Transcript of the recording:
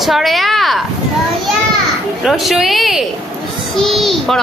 সরেয়া, রসই। পড়ো।